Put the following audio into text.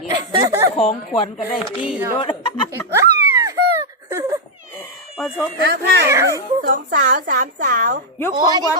ยุบของขวัญก็ได้ปี้โลด ผสมเป็น เอาค่ะ สองสาวสามสาว ยุบของขวัญ